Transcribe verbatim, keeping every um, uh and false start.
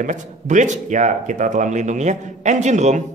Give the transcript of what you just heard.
Damage. Bridge, ya kita telah melindunginya. Engine room.